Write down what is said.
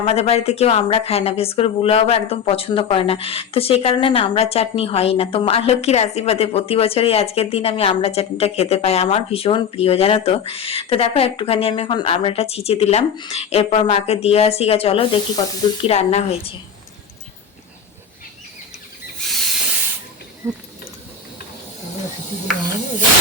আমাদের বাড়িতে কেউ আমরা খায় না, বিশেষ করে বুলা বাবা একদম পছন্দ করে না। তো সেই কারণে না আমরা চাটনি হয় না। তো মা লক্ষ্মীর আশীর্বাদে প্রতি বছরই আজকের দিন আমি আমড়া চাটনিটা খেতে পাই, আমার ভীষণ প্রিয় জানো তো। তো দেখো একটুখানি আমি এখন আমড়াটা ছিঁচে দিলাম, এরপর মাকে দিয়ে আসি গা। চলো দেখি কতদূর কি রান্না হয়েছে।